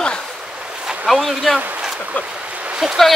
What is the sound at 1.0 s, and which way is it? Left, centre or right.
Speech, centre.